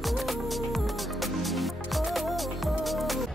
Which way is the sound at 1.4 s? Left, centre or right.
Centre.